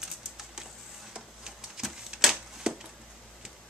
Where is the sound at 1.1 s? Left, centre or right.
Centre.